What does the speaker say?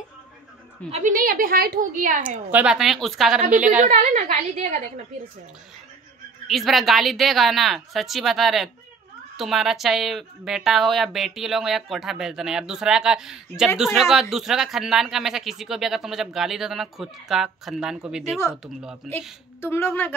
अभी नहीं, अभी हाइट हो गया है वो। कोई बात नहीं, उसका अगर मिलेगा अभी वीडियो डाले ना, गाली देगा देखना फिर से। इस बार गाली देगा ना, सच्ची बता रहे, तुम्हारा चाहे बेटा हो या बेटी लोग हो या कोठा भेज देना यार। दूसरा का जब दूसरे का खानदान का में से किसी को भी अगर तुम लोग जब गाली देते हो ना, खुद का खानदान को भी देखो तुम लोग अपने। एक तुम लोग ना।